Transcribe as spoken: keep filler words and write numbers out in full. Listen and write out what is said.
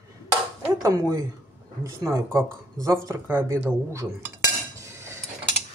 Это мой, не знаю как, завтрак, обеда, ужин.